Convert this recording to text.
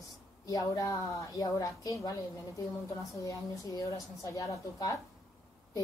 ¿Y ahora qué? ¿Vale? Me he metido un montonazo de años y de horas a ensayar, a tocar.